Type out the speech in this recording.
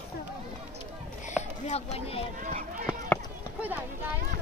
Vlog बनिरहेको।